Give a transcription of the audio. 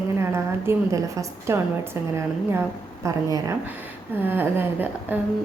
എങ്ങനെയാണ് ആദ്യം മുതൽ ഫസ്റ്റ് ഓൺവേർഡ്സ് എങ്ങനെയാണെന്ന് ഞാൻ പറഞ്ഞുതരാം. അതായത്.